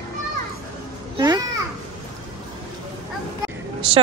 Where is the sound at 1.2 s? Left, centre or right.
Centre.